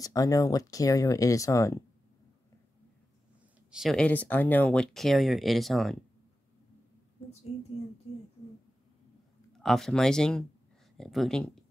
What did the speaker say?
It's unknown what carrier it is on. So it is unknown what carrier it is on. It's AT&T, I think. Optimizing, booting.